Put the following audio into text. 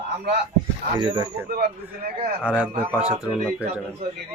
এই যে দেখেন, 2.5 হাত বাই 5 হাতের ওড়না পেয়ে যাবেন।